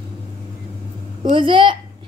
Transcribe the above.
Who is it?